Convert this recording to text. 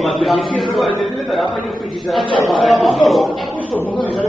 Si è deliberato gli uffici Accesso alla Pandolò, a questo punto noi.